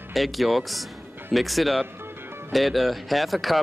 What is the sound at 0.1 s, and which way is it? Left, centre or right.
Speech, centre.